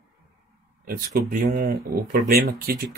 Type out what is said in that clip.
Eu descobri o problema aqui de